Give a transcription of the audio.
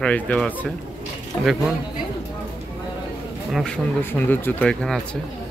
Price দেওয়া আছে। দেখুন অনেক সুন্দর সুন্দর জুতা এখানে আছে।